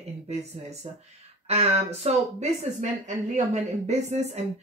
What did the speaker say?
In business. So businessmen and Leo men in business and